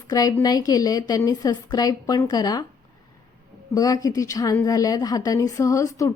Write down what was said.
Subscribe नाही केले त्यांनी सबस्क्राईब पण करा. बघा किती छान झाले आहेत, हाताने सहज तुट.